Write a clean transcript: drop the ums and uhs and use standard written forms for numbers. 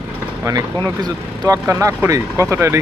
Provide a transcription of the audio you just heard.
মানে কোনো কিছু তোয়াক্কা না করেই কতটা।